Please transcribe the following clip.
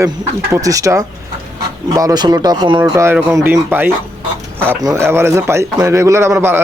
25টা, 12, 16টা, 15টা এরকম ডিম পাই, আপনার অ্যাভারেজে পাই, মানে রেগুলার আমরা।